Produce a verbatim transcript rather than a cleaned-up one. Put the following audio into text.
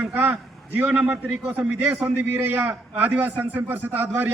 GO number three కోసం ఇదే సొంది వీరయ్య ఆదివాసీ సంక్షేమ పరిషత్ ఆధ్వర్యం.